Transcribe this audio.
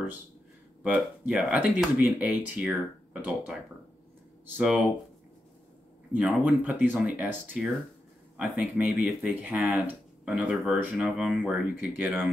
But yeah, I think these would be an A tier adult diaper. So, you know, I wouldn't put these on the S tier. I think maybe if they had another version of them where you could get them.